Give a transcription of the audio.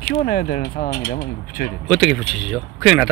키워내야 되는 상황이라면 이거 붙여야 됩니다. 어떻게 붙이시죠? 그냥 놔.